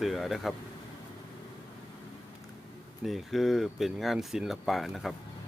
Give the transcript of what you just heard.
สือนะครับ นี่คือเป็นงานศิลปะนะครับ